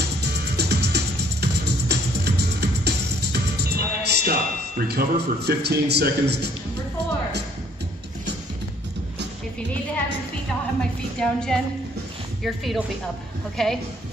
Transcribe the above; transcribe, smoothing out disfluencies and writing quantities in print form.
Stop. Recover for 15 seconds. Number 4. If you need to have your feet, I'll have my feet down, Jen. Your feet will be up, okay?